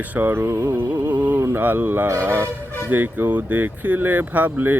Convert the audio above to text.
স্মরণ আল্লাহ, যে কেউ দেখিলে ভাবলে।